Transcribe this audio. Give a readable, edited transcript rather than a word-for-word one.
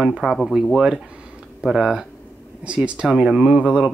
Probably would, but see, it's telling me to move a little